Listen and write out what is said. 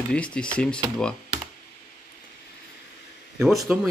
272. И вот что мы